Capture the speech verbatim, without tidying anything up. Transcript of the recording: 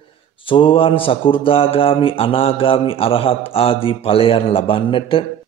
සෝවාන්, සකෘදාගාමි, අනාගාමි, අරහත් ආදී ඵලයන් ලබන්නට.